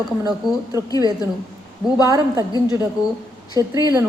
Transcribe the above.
లోకమునకు త్రొక్కివేతును. భూభారం తగ్గించుటకు క్షత్రియులను.